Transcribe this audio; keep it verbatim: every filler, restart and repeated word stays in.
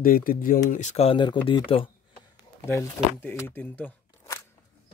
Dated yung scanner ko dito dahil twenty eighteen to.